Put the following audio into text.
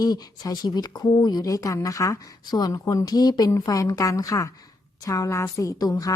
ใช้ชีวิตคู่อยู่ด้วยกันนะคะ ส่วนคนที่เป็นแฟนกันค่ะ ชาวราศีตุลคะ